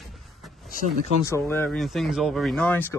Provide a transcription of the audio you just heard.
Center console area and things all very nice. Got